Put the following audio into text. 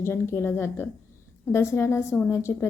केलं जातं. दसऱ्याला सोन्याचे.